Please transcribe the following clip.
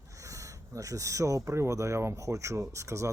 Значить, з цього приводу я вам хочу сказати.